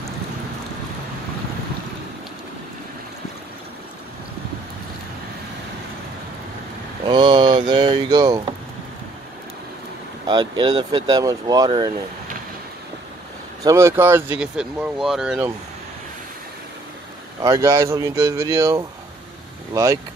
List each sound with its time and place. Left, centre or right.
7.1 s a sound: centre
10.2 s speech: centre
13.7 s speech: centre
17.4 s speech: centre